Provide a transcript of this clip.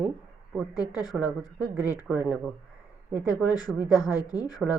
প্রত্যেকটা শোলা কচুকে গ্রেট করে নেব। এতে করে সুবিধা হয় কি, শোলা।